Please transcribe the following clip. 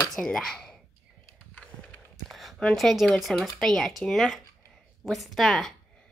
Он все делает самостоятельно. Высота.